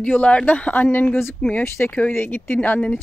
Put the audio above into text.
Videolarda annen gözükmüyor. İşte köyde gittiğinde anneni.